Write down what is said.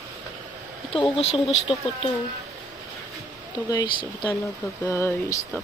Ito, oh, gustong gusto ko to. Ito guys, oh, talaga guys.